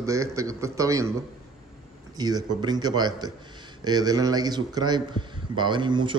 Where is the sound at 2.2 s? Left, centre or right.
Centre.